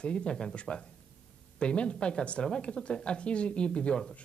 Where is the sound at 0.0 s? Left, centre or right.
Left.